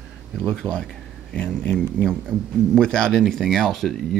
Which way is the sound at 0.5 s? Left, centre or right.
Centre.